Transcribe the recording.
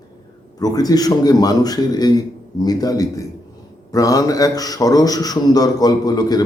প্রকৃতির সঙ্গে মানুষের এই মিতালিতে প্রাণ এক সরস সুন্দর কল্পলোকের।